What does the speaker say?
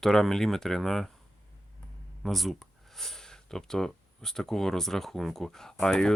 1,5 мм на зуб. Тобто з такого розрахунку. А і